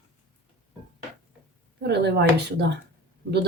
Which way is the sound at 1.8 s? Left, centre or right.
Right.